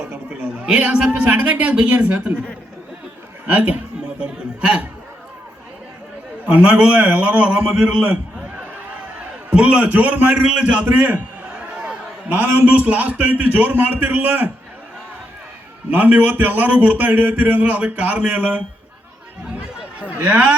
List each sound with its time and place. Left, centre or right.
0.0 s chatter: right
1.3 s a man's voice: right
3.4 s a sound: right
6.4 s a man's voice: right
9.5 s a man's voice: centre
10.8 s a man's voice: right
11.6 s a man's voice: centre
15.9 s a man's voice: right
19.5 s a sound: right